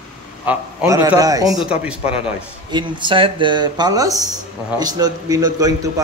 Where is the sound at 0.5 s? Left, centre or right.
Centre.